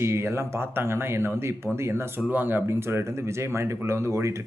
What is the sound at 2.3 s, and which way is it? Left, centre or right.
Speech, right.